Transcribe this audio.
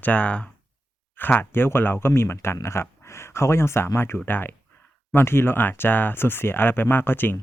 จะ ขาดเยอะกว่าเราก็มีเหมือนกันนะครับ เขาก็ยังสามารถอยู่ได้ บางทีเราอาจจะสูญเสียอะไรไปมากก็จริง